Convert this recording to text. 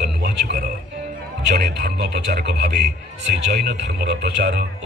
ନୂଆ ଯୁଗର ଜଣେ ଧର୍ମ ପ୍ରଚାରକ ଭାବେ ସେ ଜୈନ ଧର୍ମର ପ୍ରଚାର।